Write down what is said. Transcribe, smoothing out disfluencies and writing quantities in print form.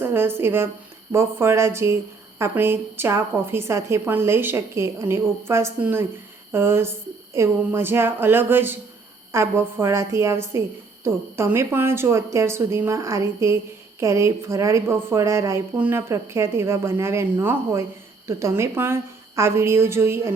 સરસ એવા બફવડા જે આપણે ચા કોફી સાથે પણ લઈ શકીએ અને ઉપવાસની એવો મજા અલગ જ આ બફવડાથી આવશે. તો તમે પણ જો અત્યાર સુધીમાં આ રીતે ક્યારેય ફરાળી બફવડા રાયપુરના પ્રખ્યાત એવા બનાવ્યા ન હોય તો તમે પણ આ વિડીયો જોઈ અને.